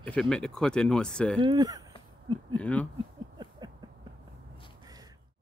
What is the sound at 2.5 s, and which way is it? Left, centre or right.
Speech, centre.